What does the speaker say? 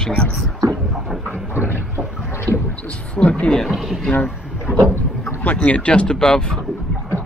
Just flicking it, you know, flicking it just above.